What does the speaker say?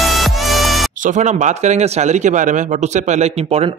So friend, हम बात करेंगे सैलरी के बारे में, बट उससे पहले एक इंपॉर्टेंट।